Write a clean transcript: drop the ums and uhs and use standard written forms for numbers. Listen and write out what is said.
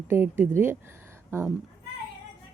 ಮೊಟ್ಟೆ ಇಟ್ಟಿದ್ರಿ.